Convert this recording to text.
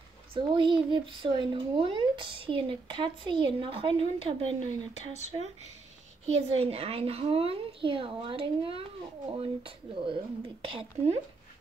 So, hier gibt es so einen Hund, hier eine Katze, hier noch ein Hund, aber in einer Tasche. Hier so ein Einhorn, hier Ohrringe und so irgendwie Ketten.